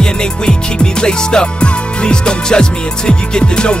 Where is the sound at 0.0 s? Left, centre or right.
Left.